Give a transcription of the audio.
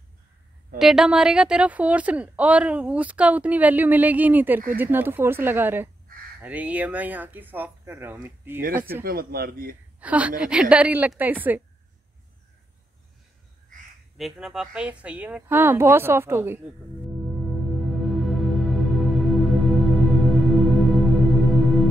टेढ़ा मारेगा तेरा फोर्स और उसका उतनी वैल्यू मिलेगी ही नहीं तेरे को जितना तू फोर्स लगा रहा है। अरे ये मैं यहाँ की सॉफ्ट कर रहा हूँ मिट्टी। मेरे सिर पे मत मार दिए। हाँ, डर ही लगता है इससे। देखना पापा ये सही है मिट्टी। हाँ बहुत सॉफ्ट हो गई।